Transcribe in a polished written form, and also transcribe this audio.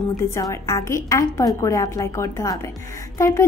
ঘুমোতে যাওয়ার আগে একবার করে অ্যাপ্লাই করতে হবে। তারপর।